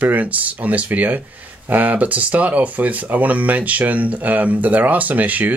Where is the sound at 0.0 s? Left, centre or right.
Right.